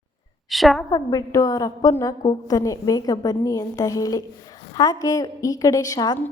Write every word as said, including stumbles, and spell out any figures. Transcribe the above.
Shock ಆಗಿಬಿಟ್ಟು ಅವ್ರ ಅಪ್ಪನ್ನ ಕೂಗ್ತಾನೆ, ಬೇಗ ಬನ್ನಿ ಅಂತ ಹೇಳಿ. ಹಾಗೆ ಈ ಕಡೆ ಶಾಂತ.